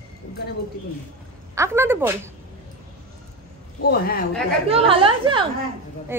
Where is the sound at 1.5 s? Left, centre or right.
Centre.